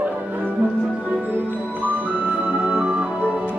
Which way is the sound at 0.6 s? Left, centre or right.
Centre.